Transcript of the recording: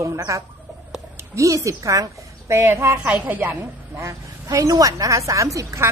งนะคะ20 ครั้ง แต่ถ้าใครขยันนะให้นวดนะคะ30 ครั้ง